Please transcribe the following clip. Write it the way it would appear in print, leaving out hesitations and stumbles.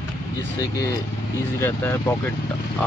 जिससे कि इजी रहता है पॉकेट।